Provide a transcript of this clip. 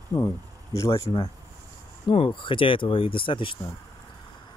Ну, желательно, ну, хотя этого и достаточно.